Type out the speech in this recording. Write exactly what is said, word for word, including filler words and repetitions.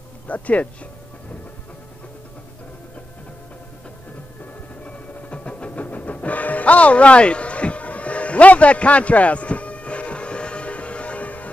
A tidge. All right. Love that contrast.